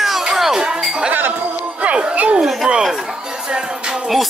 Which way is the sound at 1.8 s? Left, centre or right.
Right.